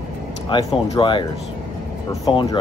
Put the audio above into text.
iPhone dryers or phone dryers.